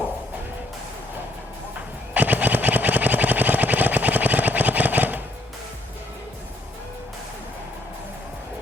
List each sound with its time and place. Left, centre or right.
2.1 s sewing machine: right